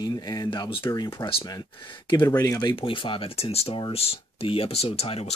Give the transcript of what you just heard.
And I was very impressed, man. Give it a rating of 8.5 out of 10 stars. The episode title was